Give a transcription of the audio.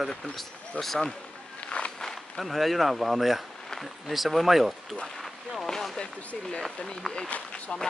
Tuossa on vanhoja junanvaunuja, niissä voi majoittua. Joo, ne on tehty silleen, että niihin ei saa.